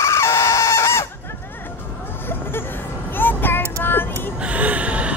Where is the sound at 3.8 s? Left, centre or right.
Left.